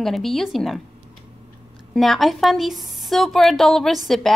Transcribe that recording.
I'm going to be using them. Now I found these super adorable zip.